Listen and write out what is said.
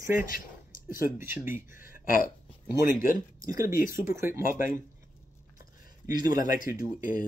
Fridge, so it should be more than good. It's gonna be a super quick mukbang. Usually what I like to do is